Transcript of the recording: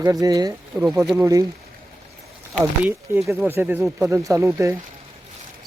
प्रकारचे हे रोपाचं लोडिंग अगदी एकच वर्षात त्याचं उत्पादन चालू होतं आहे.